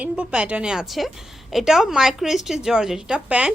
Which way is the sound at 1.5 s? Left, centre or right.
Centre.